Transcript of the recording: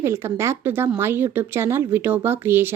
Welcome back to the my YouTube channel Vithoba creation.